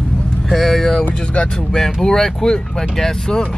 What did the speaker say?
Hell yeah, we just got to Bamboo right quick, but gas up.